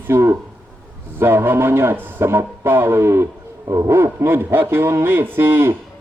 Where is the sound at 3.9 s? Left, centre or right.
Right.